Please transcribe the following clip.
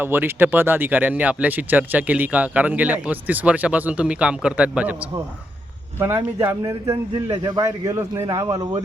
वरिष्ठ पदाधिकाऱ्यांनी आपल्याशी चर्चा केली का? कारण गेल्या 35 वर्षापासून तुम्ही काम करतायत भाजपचं. हो, पण आम्ही जामनेरच्या जिल्ह्याच्या बाहेर गेलोच नाही ना आम्हाला.